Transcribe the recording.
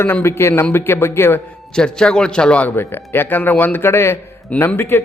ನಂಬಿಕೆ ಬಗ್ಗೆ ಚರ್ಚೆಗಳು ಚಾಲೂ ಆಗ್ಬೇಕು. ಯಾಕಂದ್ರೆ ಒಂದು ಕಡೆ ನಂಬಿಕೆ.